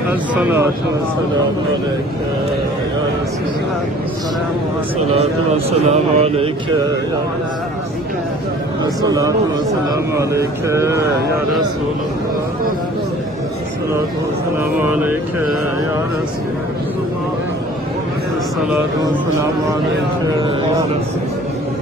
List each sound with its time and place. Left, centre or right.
0.1 s speech: centre
5.1 s speech: centre
8.8 s speech: centre
14.8 s speech: centre